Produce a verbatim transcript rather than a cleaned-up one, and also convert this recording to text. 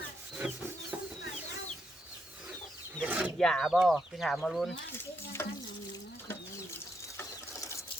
จะฉีดยาบ่คือถามมารุน